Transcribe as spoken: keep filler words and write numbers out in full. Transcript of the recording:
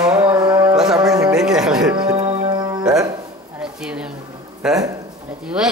Lah sampeyan sing niki. Heh? Arek dhewe ngono. Heh? Arek dhewe.